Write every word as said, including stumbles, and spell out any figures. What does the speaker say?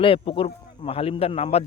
পুকুর হালিমদার নাম্বার।